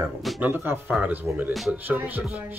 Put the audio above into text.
Now look how fine this woman is. Look, show.